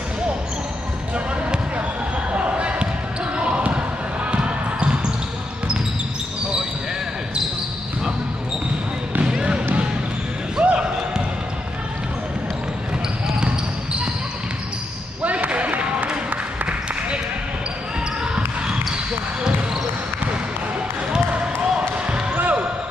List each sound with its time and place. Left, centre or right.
2.3 s basketball bounce: right
9.2 s basketball bounce: centre
15.2 s a sound: right
18.2 s a sound: centre
21.1 s basketball bounce: centre
22.3 s basketball bounce: right